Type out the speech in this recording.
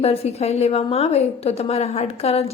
બરફી ખાઈ લેવામાં આવે તો તમારા હાડકાના